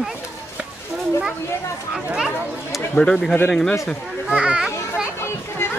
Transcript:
बेटे को दिखाते रहेंगे ना इसे।